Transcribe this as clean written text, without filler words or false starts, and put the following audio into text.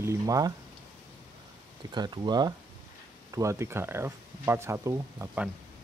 5 32 23F 418.